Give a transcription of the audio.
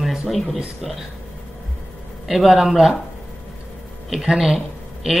Minus y whole square. এবার আমরা এখানে।